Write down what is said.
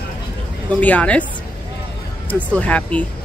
I'm gonna be honest, I'm still happy.